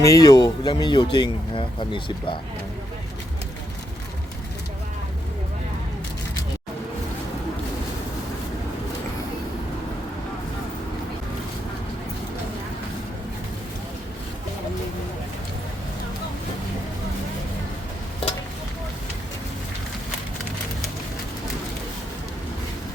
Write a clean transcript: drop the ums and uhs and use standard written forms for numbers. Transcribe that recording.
มีอยู่ยังมีอยู่จริงนะผัดหมี่10 บาทนะ